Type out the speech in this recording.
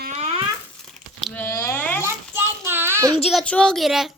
왜? 귀엽잖아. 봉지가 추억이래.